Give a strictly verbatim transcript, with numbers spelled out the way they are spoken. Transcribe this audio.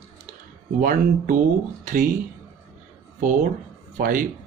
One two three four five.